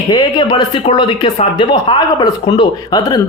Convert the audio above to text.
ಹೇಗೆ ಬಳಸಿಕೊಳ್ಳೋದಿಕ್ಕೆ ಸಾಧ್ಯವೋ ಹಾಗೆ ಬಳಸಿಕೊಂಡು ಅದರಿಂದ.